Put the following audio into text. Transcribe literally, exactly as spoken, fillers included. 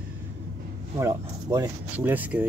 Voilà, bon allez, je vous laisse que.